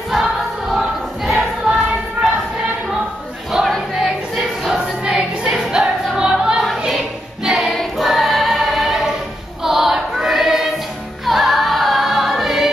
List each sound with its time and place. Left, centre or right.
0.7 s choir: centre
1.7 s a sound: centre
3.5 s a sound: centre
4.7 s music: centre
5.7 s choir: centre
7.4 s choir: centre
11.2 s music: centre